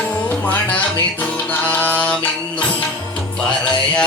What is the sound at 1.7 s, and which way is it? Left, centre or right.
Mantra, centre.